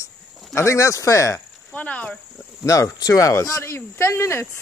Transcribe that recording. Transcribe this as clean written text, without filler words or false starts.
I think that's fair. 1 hour. No, 2 hours. Not even. 10 minutes.